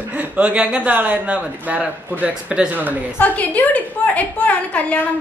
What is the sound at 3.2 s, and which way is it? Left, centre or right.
A woman's voice, left.